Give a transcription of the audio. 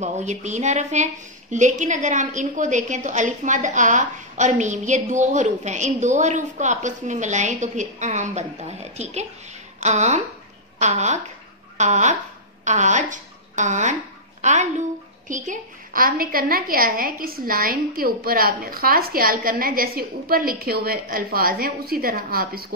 Wow, ये तीन हरफ हैं। लेकिन अगर हम इनको देखें तो अलिफ मद आ और मीम, ये दो हरूफ हैं। इन दो हरूफ को आपस में मिलाएं तो फिर आम बनता है, ठीक है। आम, आग, आग, आज, आन, आलू, ठीक है। आपने करना क्या है कि इस लाइन के ऊपर आपने खास ख्याल करना है, जैसे ऊपर लिखे हुए अल्फाज हैं उसी तरह आप इसको।